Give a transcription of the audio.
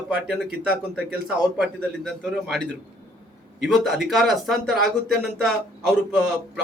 ಪಾರ್ಟಿಯನ್ನು ಕಿತ್ತಾಕುವಂತ ಕೆಲಸ ಅವ್ರ ಪಾರ್ಟಿದಲ್ಲಿದ್ದಂಥವ್ರು ಮಾಡಿದ್ರು. ಇವತ್ತು ಅಧಿಕಾರ ಹಸ್ತಾಂತರ ಆಗುತ್ತೆ ಅನ್ನಂತ ಅವರು.